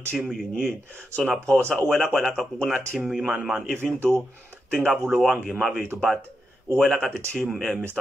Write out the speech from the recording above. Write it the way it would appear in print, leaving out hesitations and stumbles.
Team yini yini. So na Phosa u wela kwala ka ku na team mani mani, even though ti nga vuriwangi hi mavito, but u wela ka ti-team Mr.